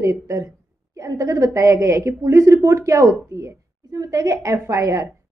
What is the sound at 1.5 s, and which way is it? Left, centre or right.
Speech, right.